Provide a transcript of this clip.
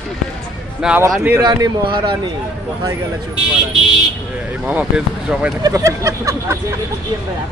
না আবার রানী রানী মহারানী কোথায় গেলে চুপ মারানি। এই মামা ফেসবুক সবাই দেখতে।